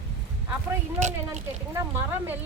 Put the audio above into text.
அப்புறம் இன்னொன்று என்னன்னு கேட்டிங்கன்னா, மரம் எல்லாம்.